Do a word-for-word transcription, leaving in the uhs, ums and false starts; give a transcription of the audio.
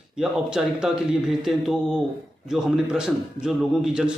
या औपचारिकता के लिए भेजते हैं तो वो जो हमने प्रश्न, जो लोगों की जन।